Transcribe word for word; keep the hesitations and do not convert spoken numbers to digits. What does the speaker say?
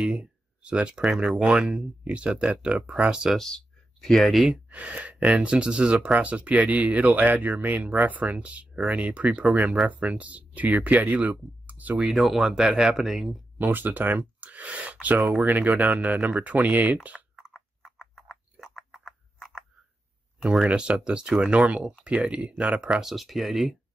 So that's parameter one. You set that to process P I D. And since this is a process P I D, it'll add your main reference or any pre-programmed reference to your P I D loop. So we don't want that happening most of the time. So we're gonna go down to number twenty-eight, and we're gonna set this to a normal P I D, not a process P I D.